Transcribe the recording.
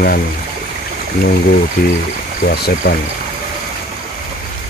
Nunggu di Gua Setan.